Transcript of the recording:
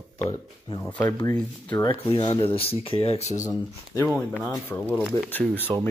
But, you know, if I breathe directly onto the CKXs, and they've only been on for a little bit too, so